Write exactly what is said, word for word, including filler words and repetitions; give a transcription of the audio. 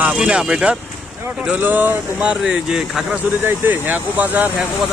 কি নাম এটার? এটা হলো তোমার এই যে খাগড়াছড়ি যাইতে হেয়াকো বাজার, হেয়াকো বাজার।